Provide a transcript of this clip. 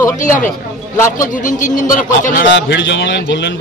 হতেই হবে। লাস্টে দুদিন তিন দিন ধরে পয়সা আপনারা ভিড় জমালেন বললেন।